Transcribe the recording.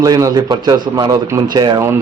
ಆನ್ಲೈನಲ್ಲಿ ಪರ್ಚೇಸ್ ಮಾಡೋದಕ್ಕೆ ಮುಂಚೆ ಒಂದು.